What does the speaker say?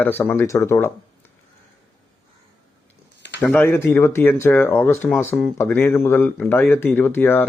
സംബന്ധിച്ചിടത്തോളം 2025 ഓഗസ്റ്റ് മാസം 17 മുതൽ 2026.